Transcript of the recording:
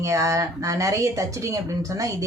நான் நிறைய தச்சிட்டிங்க அப்படின்னு சொன்னால் இதே.